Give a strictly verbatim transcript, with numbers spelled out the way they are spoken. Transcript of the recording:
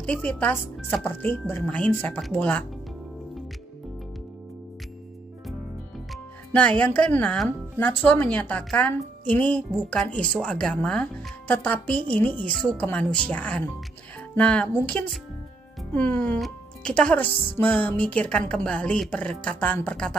Aktivitas seperti bermain sepak bola. Nah, yang keenam, Najwa menyatakan ini bukan isu agama, tetapi ini isu kemanusiaan. Nah, mungkin hmm, kita harus memikirkan kembali perkataan-perkataan.